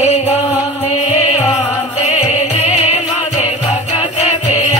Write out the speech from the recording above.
गांदे आंदे ने मां दे भगत।